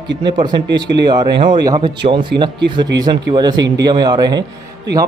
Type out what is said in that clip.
कितने परसेंटेज के लिए आ रहे हैं और यहाँ पे जॉन सीना किस रीज़न की वजह से इंडिया में आ रहे हैं। तो यहाँ।